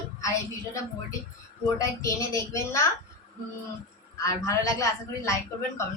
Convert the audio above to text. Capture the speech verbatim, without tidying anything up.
আর এই ভিডিওটা পুরোটি পুরোটাই টেনে দেখবেন না। আর ভালো লাগলে আশা করি লাইক করবেন, কমেন্ট।